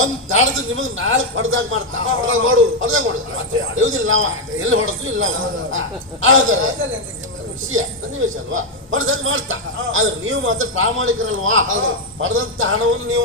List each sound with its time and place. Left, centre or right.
0.0 s a man's voice: right
8.5 s a man's voice: right